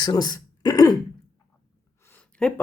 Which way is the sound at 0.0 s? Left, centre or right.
Centre.